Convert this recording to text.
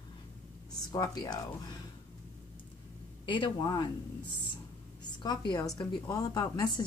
Scorpio. Eight of Wands. Scorpio is going to be all about messages.